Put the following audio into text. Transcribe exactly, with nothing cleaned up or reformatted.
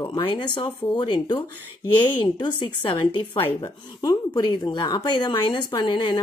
Minus of four into A into six seventy five. புரியுதுங்களா? அப்போ இதை மைனஸ் பண்ணேன்னா என்ன?